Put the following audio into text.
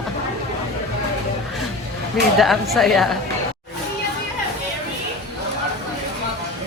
Bida ang saya.